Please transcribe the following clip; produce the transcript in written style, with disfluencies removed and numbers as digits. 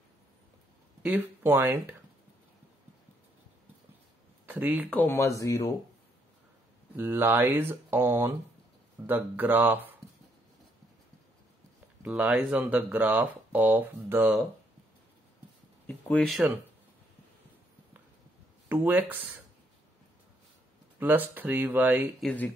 If point 3, 0 lies on the graph of the equation 2x plus 3y is